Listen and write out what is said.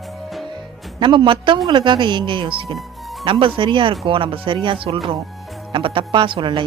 நம்ம மற்றவங்களுக்காக ஏங்க யோசிக்கணும்? நம்ம சரியாக இருக்கோம், நம்ம சரியாக சொல்கிறோம், நம்ம தப்பாக சொல்லலை.